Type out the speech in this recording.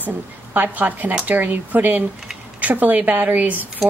And iPod connector, and you put in AAA batteries, 4